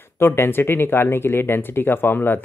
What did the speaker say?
तो डेंसिटी निकालने के लिए डेंसिटी का फॉर्मूला।